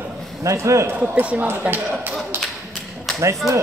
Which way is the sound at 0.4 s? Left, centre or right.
Right.